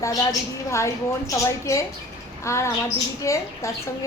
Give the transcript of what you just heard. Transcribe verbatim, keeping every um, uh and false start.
দাদা, দিদি, ভাই, বোন সবাইকে, আর আমার দিদিকে তার সঙ্গে।